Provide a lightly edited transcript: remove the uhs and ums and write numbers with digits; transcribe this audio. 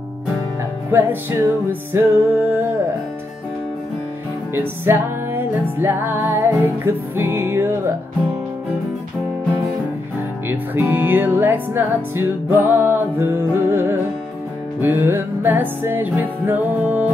A question was served in silence like a fever. If he elects not to bother with a message with no.